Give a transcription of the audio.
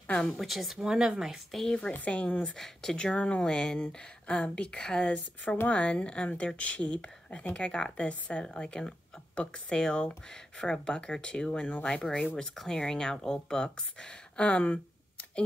which is one of my favorite things to journal in because, for one, they're cheap. I think I got this at like a book sale for a buck or two when the library was clearing out old books.